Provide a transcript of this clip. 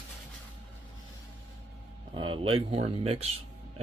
Leghorn mix.